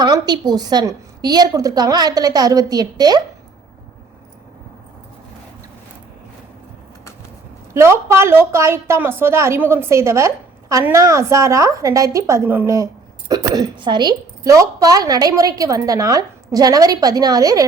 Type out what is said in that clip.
சாந்தி பூசன். Year கொடுத்துருக்காங்க 1968. லோக்பால் லோக் ஆயுக்தா மசோதா அறிமுகம் செய்தவர் அண்ணா ஹசாரா 2011. சாரி, லோக்பால் நடைமுறைக்கு வந்த நாள் ஜனவரி 16,